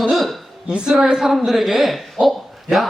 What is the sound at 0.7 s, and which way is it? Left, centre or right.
A woman's voice, right.